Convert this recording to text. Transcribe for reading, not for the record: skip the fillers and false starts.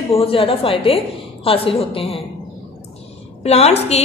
बहुत ज़्यादा फ़ायदे हासिल होते हैं। प्लांट्स की।